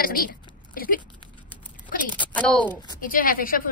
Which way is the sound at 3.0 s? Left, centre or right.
Left.